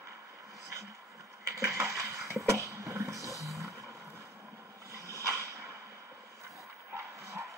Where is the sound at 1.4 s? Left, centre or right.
Right.